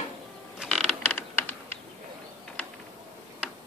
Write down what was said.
(no speech)